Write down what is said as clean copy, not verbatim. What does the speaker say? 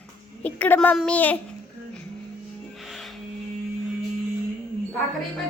इकडं मम्मी आहे. भाकरी.